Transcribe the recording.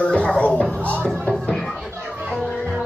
Tacos.